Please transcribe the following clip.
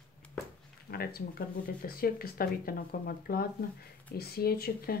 Recimo kad budete sjekli, stavite na komad platna i siječete.